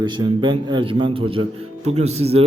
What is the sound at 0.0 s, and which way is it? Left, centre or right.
A man's voice, centre.